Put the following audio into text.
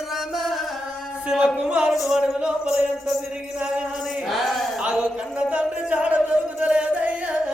శివకుమారుడు అడవి లోపల ఎంత తిరిగినా గాని ఆగో కన్న తండ్రి జాడ దొరుకుతలేదయ్యా.